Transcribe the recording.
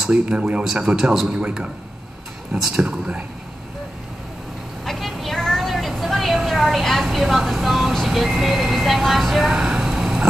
Sleep, and then we always have hotels when you wake up. That's a typical day. I couldn't hear earlier. Did somebody over there already ask you about the song She Gets Me that you sang last year?